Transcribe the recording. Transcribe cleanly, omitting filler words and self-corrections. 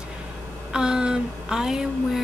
I am wearing